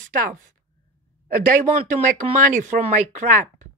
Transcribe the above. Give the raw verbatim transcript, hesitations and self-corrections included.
Stuff. They want to make money from my crap.